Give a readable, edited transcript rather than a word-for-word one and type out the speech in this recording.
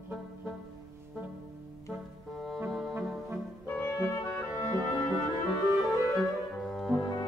(no speech)